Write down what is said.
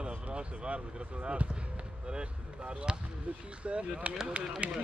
Proszę bardzo, gratulacje. Nareszcie dotarła. Ile tam jest?